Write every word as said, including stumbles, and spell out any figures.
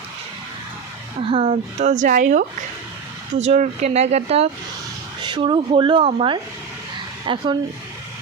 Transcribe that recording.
হ্যাঁ, তো যাই হোক, পুজোর কেনাকাটা শুরু হলো আমার এখন।